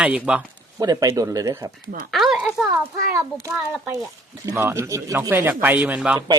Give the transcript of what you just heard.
อีกบ่ บ่ได้ไปดนเลยเด้อครับ เอาไอ้พ่อพาเราบ่พาเราไปอ่ะ บ่น้องเฟรนอยากไปอยู่แม่นบ่ ไป